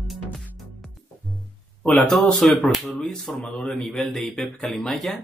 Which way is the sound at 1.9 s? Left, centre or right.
Centre.